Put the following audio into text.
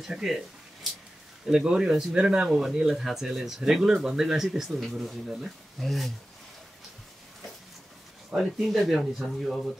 ठ्याक्कै यसलाई गौरी भनेपछि मेरो नाम हो भन्ने यसलाई थाहा छ। यसलाई रेगुलर भन्दै गएपछि त्यस्तो हुँदो रहेछ यिनीहरूलाई। अहिले तिनवटा ब्याउने छन् यो अब।